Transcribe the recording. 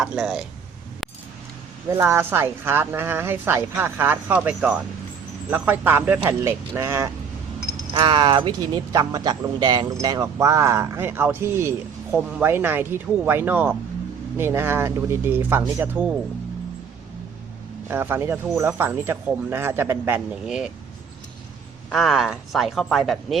เลย เวลาใส่คลัตช์นะฮะให้ใส่ผ้าคลัตช์เข้าไปก่อน แล้วค่อยตามด้วยแผ่นเหล็กนะฮะ วิธีนี้จำมาจากลุงแดง ลุงแดงบอกว่าให้เอาที่คมไว้ในที่ทู่ไว้นอก นี่นะฮะดูดีๆ ฝั่งนี้จะทู่ ฝั่งนี้จะทู่แล้วฝั่งนี้จะคมนะฮะจะแบนๆอย่างนี้ ใส่เข้าไปแบบนี้